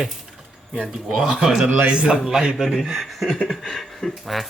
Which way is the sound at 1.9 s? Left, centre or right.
Right.